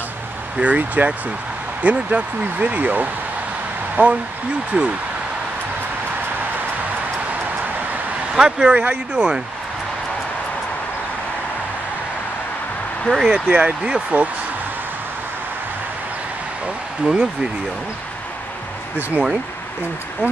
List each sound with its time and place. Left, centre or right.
0.6 s speech: right
8.4 s speech: centre
8.7 s speech: right
13.1 s speech: left
13.5 s speech: right
17.0 s speech: centre
18.9 s speech: right